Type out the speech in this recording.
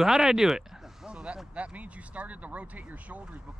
How'd I do it? So that means you started to rotate your shoulders before.